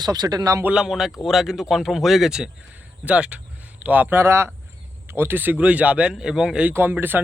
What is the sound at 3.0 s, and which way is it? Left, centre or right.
A man's voice, centre.